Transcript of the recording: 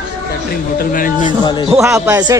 Catering hotel management वाले। वो आप ऐसे।